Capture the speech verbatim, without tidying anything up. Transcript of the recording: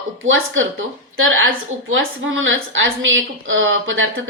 उपवास करतो. तर आज उपवास म्हणूनच आज मी एक पदार्थ.